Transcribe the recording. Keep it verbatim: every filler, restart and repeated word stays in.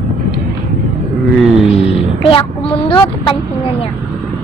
Wih. Kayak aku mundur pancingannya.